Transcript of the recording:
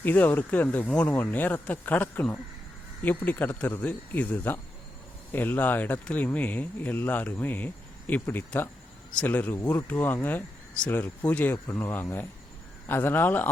இது அவருக்கு அந்த 3 மணி நேரத்தை கடக்கணும். எப்படி கடத்துறது? இதுதான் எல்லா இடத்துலையுமே எல்லாருமே இப்படித்தான். சிலர் உருட்டுவாங்க, சிலர் பூஜையை பண்ணுவாங்க. அதனால்.